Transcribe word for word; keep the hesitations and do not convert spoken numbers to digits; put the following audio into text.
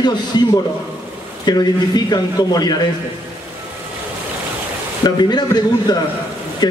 Aquellos símbolos que nos identifican como linarenses. La primera pregunta que